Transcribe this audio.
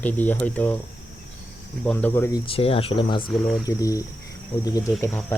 দিয়ে হয়তো বন্ধ করে দিচ্ছে, আসলে মাছগুলো যদি ওইদিকে যেতে না পারে।